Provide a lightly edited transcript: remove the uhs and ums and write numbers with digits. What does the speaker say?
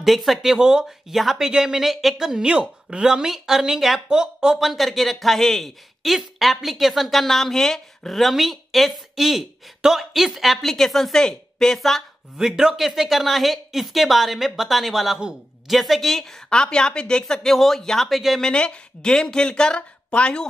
देख सकते हो यहाँ पे जो है मैंने एक new rummy earning app को ओपन करके रखा है। इस एप्लीकेशन का नाम है रमी SE। तो इस एप्लीकेशन से पैसा विड्रॉ कैसे करना है इसके बारे में बताने वाला हूं। जैसे कि आप यहाँ पे देख सकते हो, यहाँ पे जो है मैंने गेम खेलकर 500।